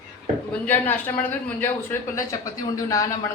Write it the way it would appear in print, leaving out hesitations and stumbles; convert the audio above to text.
ಮುಂಜಾನೆ ನಾಷ್ಟ ಮಾಡಿದ್ರೆ ಮುಂಜಾನೆ ಉಸುಳಿ ಪಲ್ಯ, ಚಪಾತಿ ಉಂಡಿವಿ. ನಾನು ನಮ್ಮ.